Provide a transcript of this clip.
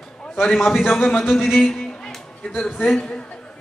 Sorry, माफी चाहूंगा मधु दीदी की तरफ से।